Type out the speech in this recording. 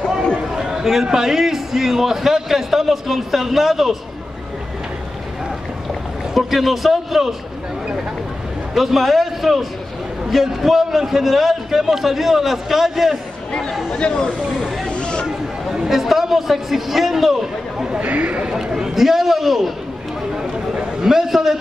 En el país y en Oaxaca estamos consternados porque nosotros, los maestros y el pueblo en general que hemos salido a las calles, estamos exigiendo diálogo, mesa de